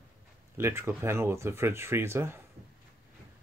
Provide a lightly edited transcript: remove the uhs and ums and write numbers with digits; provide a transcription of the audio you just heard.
Electrical panel with the fridge freezer.